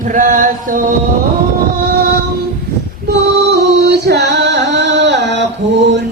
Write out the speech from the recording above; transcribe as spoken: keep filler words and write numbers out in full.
พระสงฆ์ บูชา คุณ